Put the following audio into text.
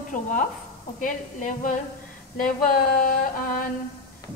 Control valve, okay, level.